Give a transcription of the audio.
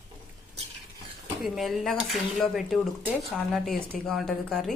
ఇది మెల్లగా సిమ్లో పెట్టి ఉడికితే చాలా టేస్టీగా ఉంటుంది కర్రీ.